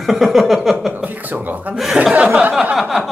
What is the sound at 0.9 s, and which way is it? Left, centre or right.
Speech, right.